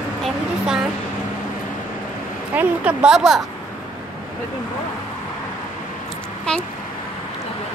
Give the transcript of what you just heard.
Ayam pisang. Ayam muka baba. Kan?